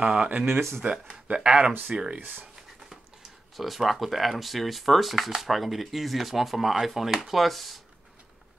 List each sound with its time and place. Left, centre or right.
0.0 s speech: right
0.8 s speech: right
1.2 s speech: centre
2.1 s speech: right
3.5 s speech: centre